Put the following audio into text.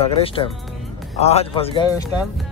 लग रहा है इस टाइम, आज फंस गया इस टाइम।